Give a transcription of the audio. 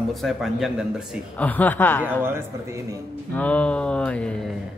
Rambut saya panjang dan bersih. Jadi awalnya seperti ini. Oh iya.